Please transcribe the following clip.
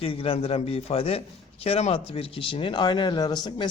İlgilendiren bir ifade. Kerem adlı bir kişinin ayna ile arasındaki